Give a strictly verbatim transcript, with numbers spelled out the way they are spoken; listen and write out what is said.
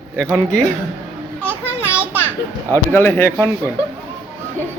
এখন কি? এখন আইতা। আৰু তেতিয়াহ'লে সেইখন কোন?